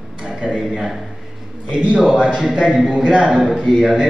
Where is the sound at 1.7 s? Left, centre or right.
Right.